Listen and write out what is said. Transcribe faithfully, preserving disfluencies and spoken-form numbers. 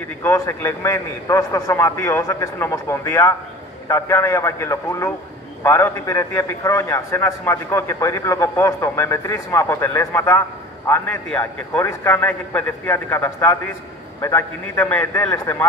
Διοικητικός εκλεγμένη τόσο στο Σωματείο όσο και στην Ομοσπονδία, η Τατιάνα Ευαγγελοπούλου, παρότι υπηρετεί επί χρόνια σε ένα σημαντικό και περίπλοκο πόστο με μετρήσιμα αποτελέσματα, αναίτια και χωρίς καν να έχει εκπαιδευτεί αντικαταστάτης, μετακινείται με εντέλεσθε.